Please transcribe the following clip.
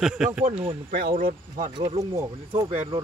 บางคนหุ่นไปเอารถฮอดรถลุงโม่โทรไปรถ